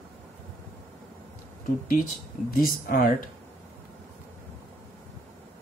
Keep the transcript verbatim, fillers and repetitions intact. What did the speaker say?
To teach this art.